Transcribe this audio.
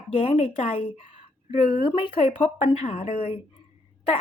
แย้งในใจ หรือไม่เคยพบปัญหาเลย แต่